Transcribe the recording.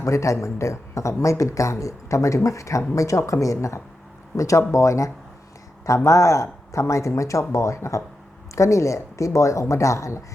ประเทศไทยเหมือนเดิมนะครับ ไม่เป็นกลางอีกทำไมถึงไม่เป็นกลางไม่ชอบเขมรนะครับ ไม่ชอบบอยนะ ถามว่าทำไมถึงไม่ชอบบอยนะครับ ก็นี่แหละที่บอยออกมาด่า